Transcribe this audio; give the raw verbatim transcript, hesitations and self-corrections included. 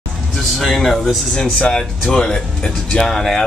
Just so you know, this is inside the toilet at the John Adams.